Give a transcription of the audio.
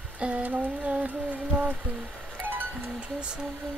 I don't know who's Marco. I just something.